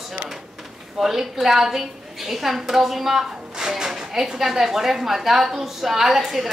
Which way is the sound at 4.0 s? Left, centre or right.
Centre.